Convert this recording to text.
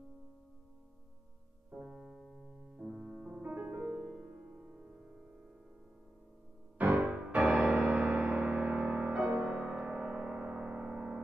(no speech)